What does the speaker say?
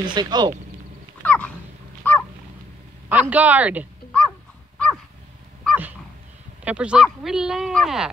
It's like, oh, on guard. Pepper's like, relax.